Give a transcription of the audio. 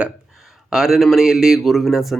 ಆರನೇ ಮನೆಯಲ್ಲಿ ಗುರುವಿನ.